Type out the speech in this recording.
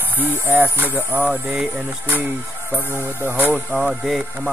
D ass nigga all day in the streets, fucking with the hoes all day on my.